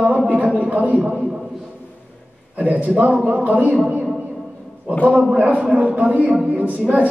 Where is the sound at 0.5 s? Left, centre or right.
Right.